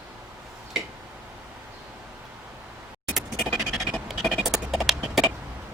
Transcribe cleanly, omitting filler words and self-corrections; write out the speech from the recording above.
(no speech)